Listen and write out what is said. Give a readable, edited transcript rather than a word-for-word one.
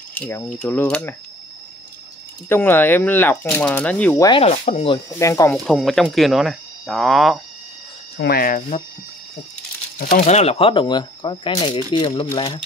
Dạng như từ lưa hết nè. Nói chung là em lọc mà nó nhiều quá là lọc hết mọi người. Đang còn một thùng ở trong kia nữa nè. Đó. Nhưng mà nó không thể nào lọc hết được mọi người. Có cái này cái kia lum la hết.